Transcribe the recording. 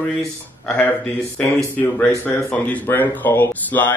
I have this stainless steel bracelet from this brand called Sly.